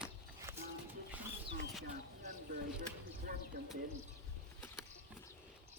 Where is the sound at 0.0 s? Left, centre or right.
Centre.